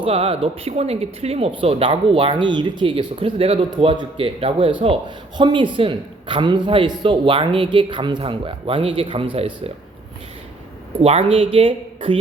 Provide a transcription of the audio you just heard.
너 피곤한 게 틀림없어 라고 왕이 이렇게 얘기했어. 그래서 내가 너 도와줄게 라고 해서 hermit은 감사했어. 왕에게 감사한 거야. 왕에게 감사했어요. 왕에게.